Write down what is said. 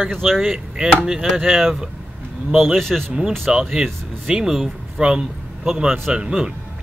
Darkest Lariat and not have Malicious Moonsault, his Z move from Pokemon Sun and Moon.